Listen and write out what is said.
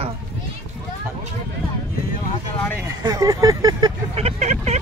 ये वहाँ का।